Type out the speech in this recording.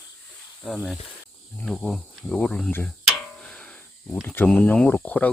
그 다음에 요거를 이제 우리 전문용어로 코라.